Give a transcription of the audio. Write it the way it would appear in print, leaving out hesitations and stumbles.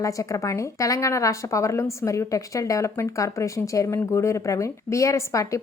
Chakrapani, Telangana రాష్ట్ర powerlooms మరియు textile development corporation chairman Guduri Praveen, BRS party.